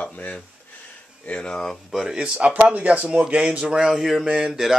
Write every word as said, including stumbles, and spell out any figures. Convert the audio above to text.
Man. And uh, but it's I probably got some more games around here, man, that I.